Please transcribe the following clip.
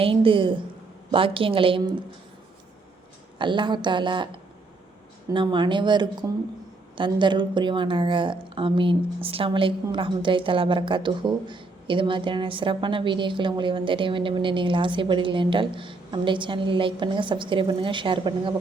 5 பாக்கியங்களையும் அல்லாஹ் தாலா நம் அனைவருக்கும் தந்தருள் புரிவானாக. ஆமீன். அஸ்ஸலாமு அலைக்கும் ரஹ்மத்துல்லாஹி தஆலா பரக்காத்துஹு. இது மாதிரியான சிறப்பான வீடியோக்கள் உங்களை வந்தடைய வேண்டும் என்று நீங்கள் ஆசைப்படுகிறீர்கள் என்றால் நம்முடைய சேனலை லைக் பண்ணுங்கள், சப்ஸ்கிரைப் பண்ணுங்கள், ஷேர் பண்ணுங்கள்.